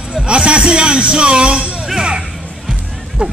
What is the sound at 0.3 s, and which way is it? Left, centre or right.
A man's voice, right.